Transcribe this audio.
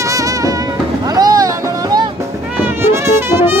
હાલો આગળ હાલો.